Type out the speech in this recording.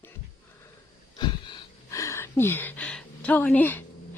นี่ช่อนี้